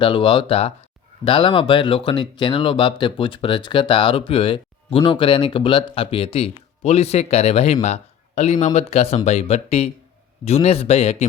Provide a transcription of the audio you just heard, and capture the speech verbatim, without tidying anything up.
ડાલુ આવતા ડાલામાં ભરેલ લોખંડની ચેનલો બાબતે પૂછપરછ કરતા આરોપીઓએ ગુનો કર્યાની કબૂલાત આપી હતી. પોલીસે કાર્યવાહીમાં અલી મહમદ કાસમભાઈ ભટ્ટી, જુનેશભાઈ હકીમ.